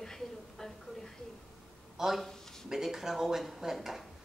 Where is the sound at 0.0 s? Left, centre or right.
Centre.